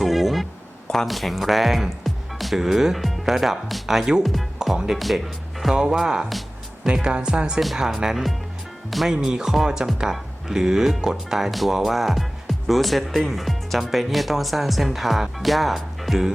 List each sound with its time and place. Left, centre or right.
0.0 s a sound: centre
0.9 s speech: centre
9.2 s speech: centre